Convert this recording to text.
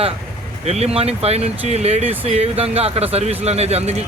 Early morning 5 నుంచి ladies ఏ విధంగా అక్కడ సర్వీసులు అనేది.